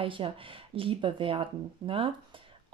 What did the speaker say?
Liebe werden. Ne?